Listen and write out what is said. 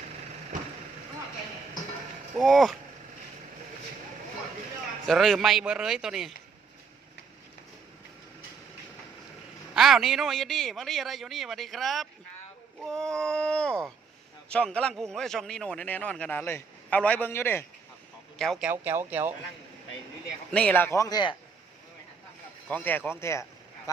โอ้ จะรื้อใหม่เบิดเลยตัวนี้ อ้าว นีโน่ อินดี้ มารีอะไรอยู่นี่ สวัสดีครับ โอ้ ช่องกำลังพุ่งเลย ช่องนีโน่นี่แน่นอนขนาดเลย เอาร้อยเบิ่งอยู่เด้ แก้ว แก้ว แก้ว แก้ว กำลังไปเรื่อยๆ ครับ นี่ล่ะของแท้ ของแท้ ของแท้